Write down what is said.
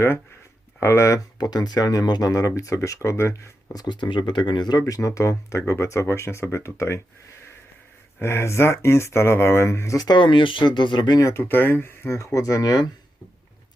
Ale potencjalnie można narobić sobie szkody. W związku z tym, żeby tego nie zrobić, no to tego beca właśnie sobie tutaj zainstalowałem. Zostało mi jeszcze do zrobienia tutaj chłodzenie.